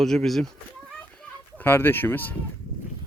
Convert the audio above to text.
Bizim kardeşimiz.